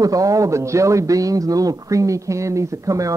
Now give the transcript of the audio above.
With all of the jelly beans and the little creamy candies that come out.